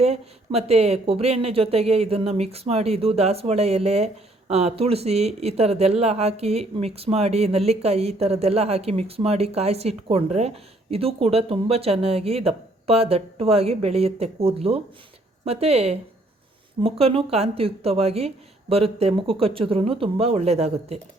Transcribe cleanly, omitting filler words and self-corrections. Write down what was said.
ಮತ್ತು ಕೊಬ್ಬರಿ ಎಣ್ಣೆ ಜೊತೆಗೆ ಇದನ್ನು ಮಿಕ್ಸ್ ಮಾಡಿ, ಇದು ದಾಸವಾಳ ಎಲೆ, ತುಳಸಿ ಈ ಥರದ್ದೆಲ್ಲ ಹಾಕಿ ಮಿಕ್ಸ್ ಮಾಡಿ, ನಲ್ಲಿಕಾಯಿ ಈ ಥರದ್ದೆಲ್ಲ ಹಾಕಿ ಮಿಕ್ಸ್ ಮಾಡಿ ಕಾಯಿಸಿಟ್ಕೊಂಡ್ರೆ ಇದು ಕೂಡ ತುಂಬ ಚೆನ್ನಾಗಿ ದಪ್ಪ ದಟ್ಟವಾಗಿ ಬೆಳೆಯುತ್ತೆ ಕೂದಲು. ಮತ್ತು ಮುಖನೂ ಕಾಂತಿಯುಕ್ತವಾಗಿ ಬರುತ್ತೆ. ಮುಖಕ್ಕೆ ಹಚ್ಚಿದ್ರೂ ತುಂಬ ಒಳ್ಳೆಯದಾಗುತ್ತೆ.